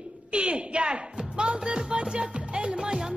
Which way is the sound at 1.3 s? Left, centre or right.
Right.